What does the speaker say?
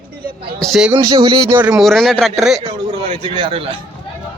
ಸೇಗುನ್ಸಿ ಹುಲಿ ಐತಿ ನೋಡ್ರಿ, ಮೂರನೇ ಟ್ರ್ಯಾಕ್ಟರ್.